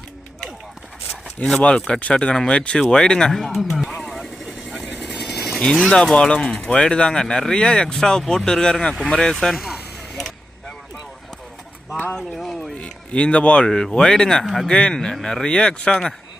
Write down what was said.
இந்த பால் கட் ஷாட்டுக்கான முயற்சி, ஒய்டுங்க. இந்த பாலும் ஒய்டு தாங்க. நிறைய எக்ஸ்ட்ரா போட்டு இருக்காருங்க குமரேசன். இந்த பால் ஒய்டுங்க. அகைன் நிறைய எக்ஸ்ட்ராங்க.